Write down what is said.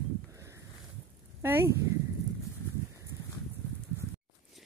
Hey?